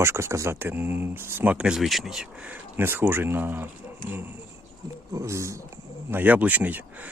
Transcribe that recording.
Важко сказати. Смак незвичний, не схожий на яблучний.